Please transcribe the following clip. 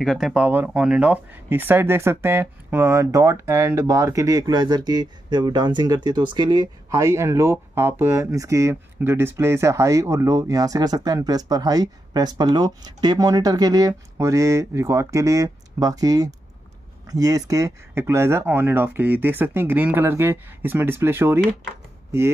करते हैं power on end of. इस साइड देख सकते हैं dot and bar के लिए इक्वलाइज़र की जब डांसिंग करती है तो उसके लिए high and low, आप इसकी जो डिस्प्ले इसे हाई और लो यहाँ से कर सकते हैं, प्रेस पर हाई प्रेस पर लो। टेप मॉनिटर के लिए और ये रिकॉर्ड के लिए, बाकी ये इसके equaliser on end of के लिए। देख सकते हैं ग्रीन कलर के इसमें डिस्प्ले शो हो रही है। ये।